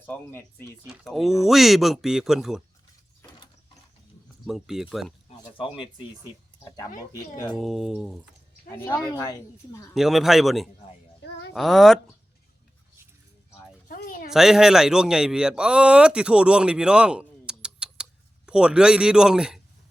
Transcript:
2 เมตร 40 โอ้ยเบิ่งปีกเพิ่นพุ่น เบิ่งปีกเพิ่น น่าจะ2 เมตร 40ถ้าจำบ่ผิดเด้ โอ้ อ อันนี้ก็ไม้ไผ่ นี่ก็ไม่ไผ่บ่นี่ ไม้ไผ่ครับ อาด ไม้ไผ่ ใส่ให้ไหลดวงใหญ่พี่เอ็ดเออติโทดวงนี่พี่น้อง โพดเรืออีดีดวงนี่